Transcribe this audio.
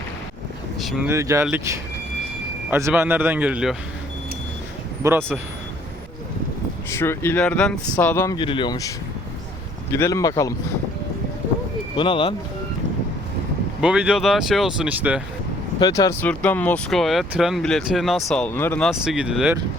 Şimdi geldik. Acaba nereden giriliyor? Burası. Şu ileriden sağdan giriliyormuş. Gidelim bakalım. Bu ne lan? Bu videoda şey olsun işte. Petersburg'dan Moskova'ya tren bileti nasıl alınır, nasıl gidilir?